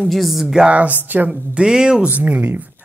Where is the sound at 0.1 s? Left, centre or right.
Centre.